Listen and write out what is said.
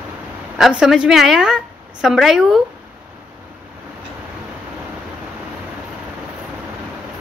अब समझ में आया? સંભળાયું?